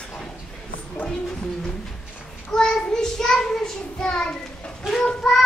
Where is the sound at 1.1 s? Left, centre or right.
Centre.